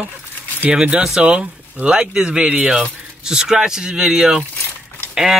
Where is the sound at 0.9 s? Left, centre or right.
Centre.